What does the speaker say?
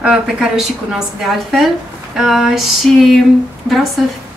Pe care o și cunosc de altfel, și vreau să